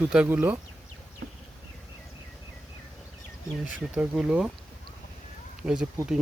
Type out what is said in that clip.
সুতাগুলো এই যে পুটিং।